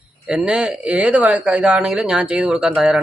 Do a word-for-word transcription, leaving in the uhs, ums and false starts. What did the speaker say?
എന്നെ ഏത് വ- ഇതാണെങ്കിലും ഞാൻ ചെയ്തു കൊടുക്കാൻ തയ്യാറാണ്.